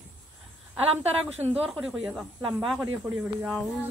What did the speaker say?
আলাম তারাগু সুন্দর করি কইয়া যাও, লম্বা করিয়া পড়িয়া পড়িয়া যাও।